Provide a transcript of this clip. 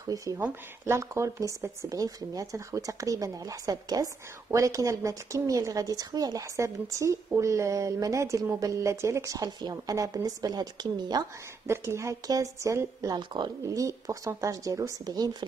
نخوي فيهم l'alcool بنسبة 70%، تنخوي تقريبا على حساب كاس، ولكن البنات الكمية اللي غادي تخوي على حساب انتي والمناديل المبلله ديالك شحال فيهم. أنا بالنسبة لهاد الكمية درت ليها كاس ديال l'alcool اللي pourcentage ديالو 70%.